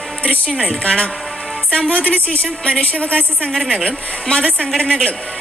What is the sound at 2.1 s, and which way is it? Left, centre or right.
A woman's voice, left.